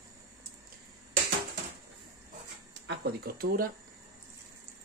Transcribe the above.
Acqua di cottura.